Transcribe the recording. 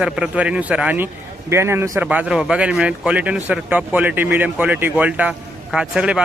प्रतवारीनुसार आणि बियाण्यानुसार बाजारभाव बघायला मिळेल. क्वालिटीनुसार top quality, medium quality, गोल्टा, खात सगळे.